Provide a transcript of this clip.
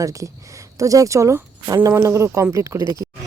আর কি। তো যাই হোক, চলো রান্নাবান্নাগুলো কমপ্লিট করে দেখি।